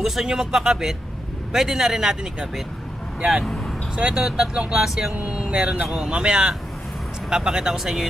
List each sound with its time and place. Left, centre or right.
0.0 s speech: centre
3.4 s speech: centre
3.9 s speech: centre
5.1 s speech: right; by 8.1 s centre